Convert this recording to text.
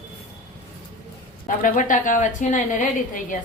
આપણે બટાકા હવે છીણાઈને રેડી થઈ ગયા.